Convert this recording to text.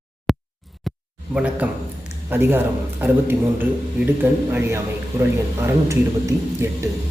வணக்கம். அதிகாரம் 63, இடுக்கண் அழியாமை. குறள் எண் 628.